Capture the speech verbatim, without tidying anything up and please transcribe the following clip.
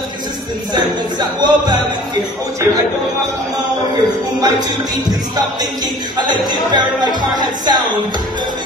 Consistent sentence that well bad. Oh dear, I don't know my own here. Oh my too deep, please stop thinking. I let it bear my car had sound.